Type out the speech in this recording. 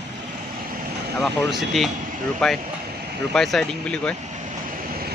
আমাৰ সৰু চিটি ৰূপাই চাইডিং বুলি কয়।